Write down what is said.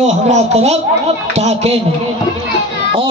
हमरा तरफ ताके नहीं।